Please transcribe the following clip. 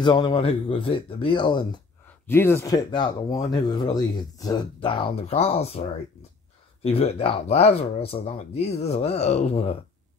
The only one who could fit the bill, and Jesus picked out the one who was really to die on the cross, right? He picked out Lazarus and not Jesus. Hello.